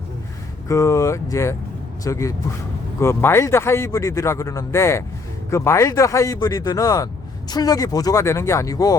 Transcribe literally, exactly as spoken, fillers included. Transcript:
그 이제 저기 그 마일드 하이브리드라 그러는데 그 마일드 하이브리드는 출력이 보조가 되는 게 아니고.